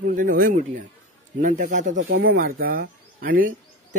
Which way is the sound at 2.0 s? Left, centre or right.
Right.